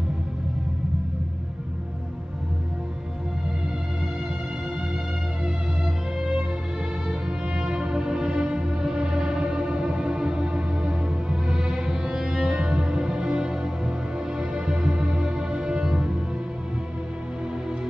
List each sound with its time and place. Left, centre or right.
7.5 s music: centre